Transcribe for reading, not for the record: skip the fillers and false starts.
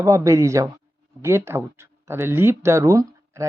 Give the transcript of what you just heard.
বা বেরিয়ে যাওয়া, গেট আউট। তাহলে leave the room.